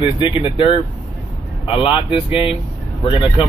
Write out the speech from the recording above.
His dick in the dirt a lot this game. We're going to come.